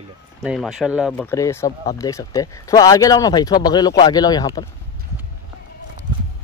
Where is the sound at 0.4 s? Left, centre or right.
Centre.